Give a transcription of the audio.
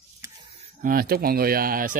Chúc mọi người.